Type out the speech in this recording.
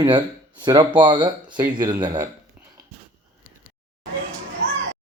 சிறப்பாக செய்திருந்தனர்.